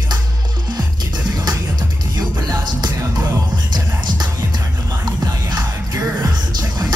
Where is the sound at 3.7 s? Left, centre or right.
Right.